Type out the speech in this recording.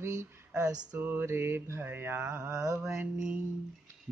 असुर भयावनी।